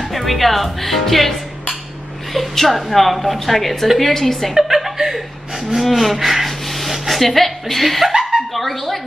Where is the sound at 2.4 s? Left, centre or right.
Centre.